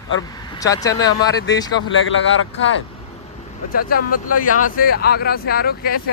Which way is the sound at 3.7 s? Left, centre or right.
Left.